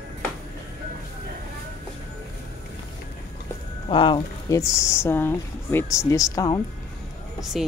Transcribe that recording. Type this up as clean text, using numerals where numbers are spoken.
Wow, it's with discount. See.